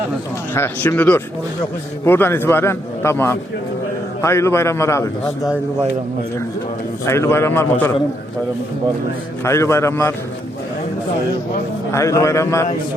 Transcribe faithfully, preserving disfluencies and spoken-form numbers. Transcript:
Heh, şimdi dur. Buradan itibaren tamam. Hayırlı bayramlar abi. Hadi hayırlı bayramlar. Hayırlı bayramlar muhtarım. Hayırlı bayramlar. Hayırlı bayramlar.